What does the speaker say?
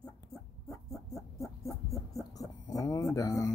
Come on down.